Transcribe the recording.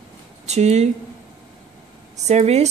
To service.